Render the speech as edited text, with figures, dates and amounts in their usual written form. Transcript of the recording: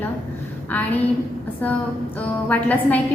आणि असं वाटलंच नाही की.